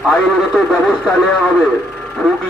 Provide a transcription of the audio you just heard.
আইনগত ব্যবস্থা নেওয়া হবে। হুগলি।